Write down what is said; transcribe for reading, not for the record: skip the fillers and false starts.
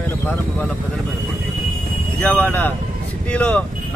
భారం ఇవాళ ప్రజల మీద పడుతుంది. విజయవాడ సిటీలో.